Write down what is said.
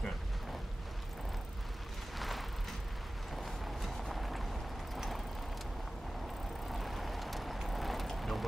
No.